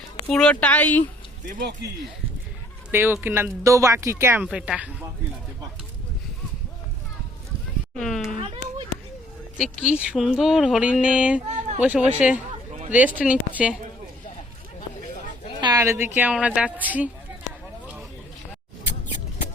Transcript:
পুরোটাই দেবো কিনা দোবাঁকি ক্যাম্প এটা। যে কি সুন্দর হরিণে বসে বসে রেস্ট নিচ্ছে। আর এদিকে আমরা যাচ্ছি।